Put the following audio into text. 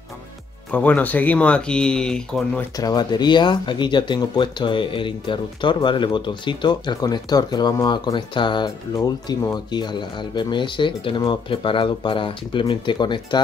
Pues bueno, seguimos aquí con nuestra batería. Aquí ya tengo puesto el interruptor, ¿vale? El botoncito, el conector que lo vamos a conectar lo último aquí al BMS. Lo tenemos preparado para simplemente conectar.